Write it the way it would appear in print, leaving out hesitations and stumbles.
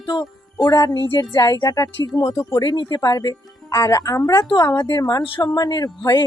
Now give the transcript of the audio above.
তো ওরা নিজের জায়গাটা ঠিক মতো করে নিতে পারবে। আর আমরা তো আমাদের মান সম্মানের ভয়ে।